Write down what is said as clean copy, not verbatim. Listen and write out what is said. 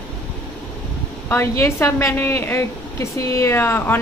और ये सब मैंने किसी।